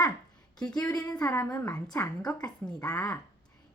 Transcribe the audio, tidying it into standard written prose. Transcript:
귀 기울이는 사람은 많지 않은 것 같습니다.